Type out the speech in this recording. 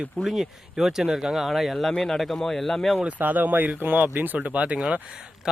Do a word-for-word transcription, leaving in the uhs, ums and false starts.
புழுங்கி யோசனை இருக்காங்க. ஆனால் எல்லாமே நடக்குமா, எல்லாமே அவங்களுக்கு சாதகமாக இருக்குமா அப்படின்னு சொல்லிட்டு பார்த்தீங்கன்னா.